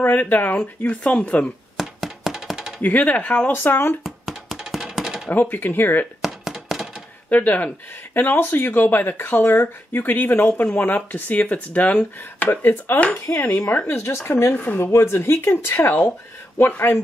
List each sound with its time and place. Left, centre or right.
0.0 s speech: left
0.6 s speech: centre
1.8 s coin: centre
2.8 s speech: left
3.5 s speech: left
4.0 s a sound: centre
5.3 s speech: left
6.2 s thunk: centre
7.2 s speech: left
12.4 s speech: left
14.5 s speech: left
14.9 s speech: left